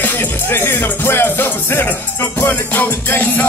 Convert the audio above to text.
They hear the prayers of a sinner. The bullet go the gates.